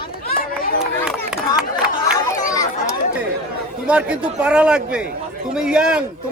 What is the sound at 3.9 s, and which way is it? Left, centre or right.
A man's voice, centre.